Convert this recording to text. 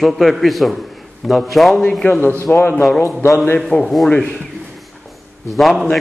Защото е писано: началника на своя народ да не похулиш. Знам,